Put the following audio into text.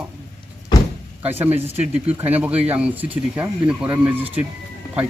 Kaisa magistrate depute khaina bagwi ang chithi rikha, bini pore magistrate phai.